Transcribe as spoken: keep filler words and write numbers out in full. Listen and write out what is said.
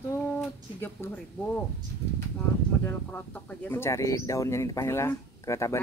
Itu tiga puluh ribu. Model kerotok aja tuh. Mencari daunnya ini depannya lah ke Tabanan.